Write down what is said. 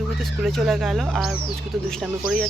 তো স্কুলে চলে গেল, আর পুচকু তো দুষ্টামি করেই।